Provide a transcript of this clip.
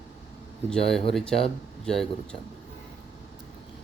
Joy Harichand, Joy Guruchand.